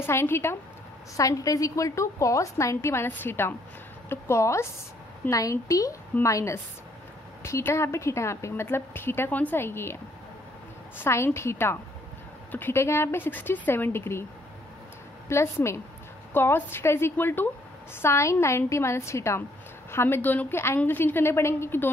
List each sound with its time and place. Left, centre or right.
0.0 s a woman's voice: left
1.1 s a woman's voice: left
11.0 s a woman's voice: left
15.2 s a woman's voice: left